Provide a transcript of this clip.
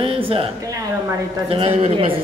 Esa. Claro, Marito, así se empieza.